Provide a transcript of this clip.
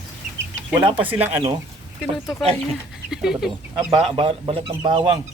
Wala pa silang ano. Tinutuka niya. Ano ba to? Ah, balat ng bawang.